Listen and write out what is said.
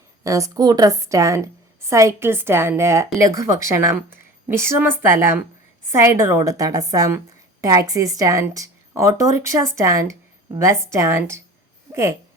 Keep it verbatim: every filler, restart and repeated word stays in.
Scooter stand, cycle stand, ലഘുഭക്ഷണം, വിശ്രമസ്ഥലം, side road തടസ്സം, taxi stand, autorickshaw stand, bus stand. Okay.